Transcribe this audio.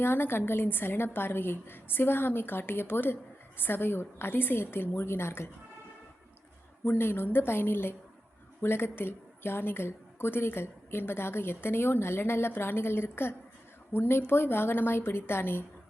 கண்களின் சலன பார்வையை சிவகாமி காட்டிய போது சபையோர் அதிசயத்தில் மூழ்கினார்கள். உன்னை நொந்து பயனில்லை. உலகத்தில் யானைகள் குதிரைகள் என்பதாக எத்தனையோ நல்ல நல்ல பிராணிகள் இருக்க உன்னை போய் வாகனமாய் பிடித்தானே.